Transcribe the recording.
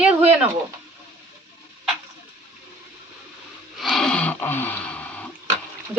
ধুয়ে নেবো।